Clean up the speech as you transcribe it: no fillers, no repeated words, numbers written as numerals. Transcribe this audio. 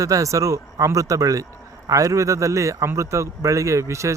ಹೆಸರು ಅಮೃತ ಬಳ್ಳಿ. ಆಯುರ್ವೇದದಲ್ಲಿ ಅಮೃತ ಬಳ್ಳಿಗೆ ವಿಶೇಷ.